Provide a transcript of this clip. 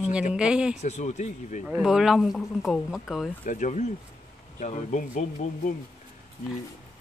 Nhìn cái C'est sauter qui fait. Bộ lông của con cừu mắc cười. T'as déjà vu? Boum, boum, boum, boum.